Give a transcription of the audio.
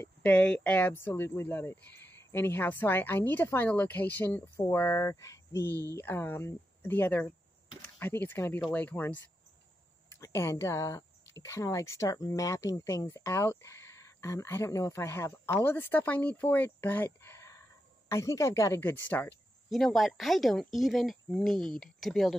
They absolutely love it. Anyhow, so I need to find a location for the other, I think it's going to be the leghorns, and kind of like start mapping things out. I don't know if I have all of the stuff I need for it, but I think I've got a good start. You know what? I don't even need to build a